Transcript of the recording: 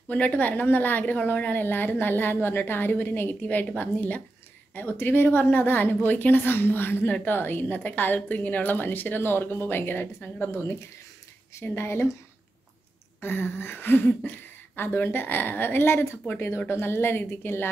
മുന്നോട്ട് വരണം എന്നുള്ള ആഗ്രഹമുള്ളതുകൊണ്ടാണ് എല്ലാവരും നല്ലതെന്ന് പറഞ്ഞിട്ട് ആരും ഒരു നെഗറ്റീവായിട്ട് പറഞ്ഞില്ല. ഒത്തിരി പേര് പറഞ്ഞു അത് അനുഭവിക്കണ സംഭവമാണെന്ന് കേട്ടോ. ഇന്നത്തെ കാലത്ത് ഇങ്ങനെയുള്ള മനുഷ്യരെന്ന് ഓർക്കുമ്പോൾ ഭയങ്കരമായിട്ട് സങ്കടം തോന്നി. പക്ഷെ എന്തായാലും അതുകൊണ്ട് എല്ലാവരും സപ്പോർട്ട് ചെയ്തു കേട്ടോ, നല്ല രീതിക്ക്.